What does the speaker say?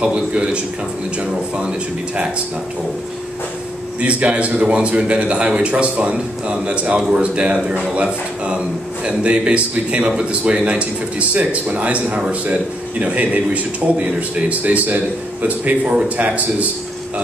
Public good, it should come from the general fund, it should be taxed, not tolled. These guys are the ones who invented the Highway Trust Fund. That's Al Gore's dad there on the left. And they basically came up with this way in 1956 when Eisenhower said, you know, hey, maybe we should toll the interstates. They said, let's pay for it with taxes.